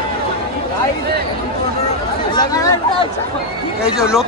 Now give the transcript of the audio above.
এই যে লোক।